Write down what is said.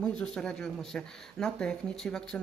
Ми зосереджуємося на техніці вакцинації.